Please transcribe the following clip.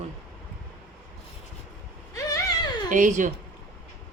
এই যে।